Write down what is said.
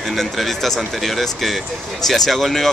En entrevistas anteriores que si hacía gol no iba a